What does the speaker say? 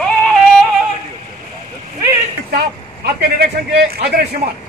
साहब, आपके निरीक्षण के आदर श्रीमान।